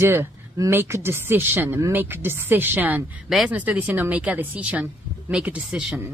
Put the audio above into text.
D. Make a decision, make a decision. ¿Ves? No estoy diciendo make a decision, make a decision.